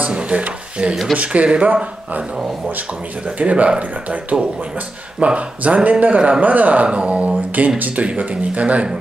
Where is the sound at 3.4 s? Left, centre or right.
Right.